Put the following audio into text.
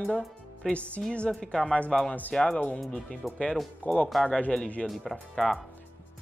Ainda precisa ficar mais balanceada ao longo do tempo. Eu quero colocar HGLG ali para ficar.